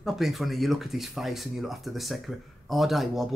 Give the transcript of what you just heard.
Not being funny, you look at his face and you look after the second, Ardey wobbled.